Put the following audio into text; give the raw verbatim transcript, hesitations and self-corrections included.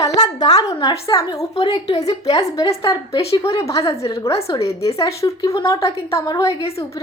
আল্লাহ দারুণ আসছে। আমি উপরে একটু এই যে পেঁয়াজ বেরেস্তার বেশি করে ভাজা জিরের গুঁড়া ছড়িয়ে দিয়েছি। আর শুটকি ভুনাটা কিন্তু আমার হয়ে গেছে উপরে।